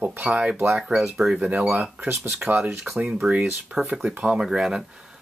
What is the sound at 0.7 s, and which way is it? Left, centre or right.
Speech, centre.